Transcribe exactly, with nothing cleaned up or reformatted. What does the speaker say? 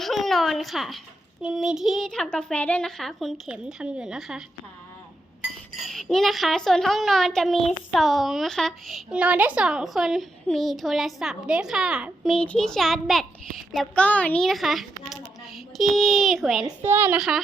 ห้องนอนค่ะ นี่มีที่ทำกาแฟด้วยนะคะ คุณเข็มทำอยู่นะคะ ค่ะ นี่นะคะ ส่วนห้องนอนจะมีสองนะคะ นอนได้สองคนมีโทรศัพท์ด้วยค่ะ มีที่ชาร์จแบต แล้วก็นี่นะคะ ที่แขวนเสื้อนะคะ